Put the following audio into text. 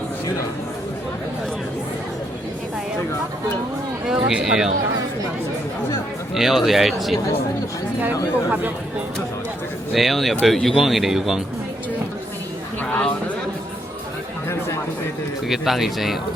얘가 에어인가? 이게 에어. 에어도 얇지. 얇고 가볍고. 에어는 옆에 유광이래, 유광. 그게 딱 이제.